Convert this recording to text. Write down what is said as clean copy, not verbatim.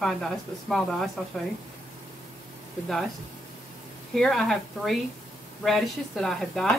Fine dice, but small dice, I'll show you the dice. Here I have 3 radishes that I have diced.